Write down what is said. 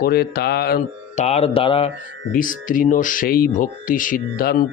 করে তার দ্বারা বিস্তীর্ণ সেই ভক্তি সিদ্ধান্ত।